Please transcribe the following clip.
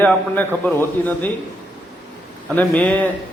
આપણને ખબર હોતી નથી. અને મેં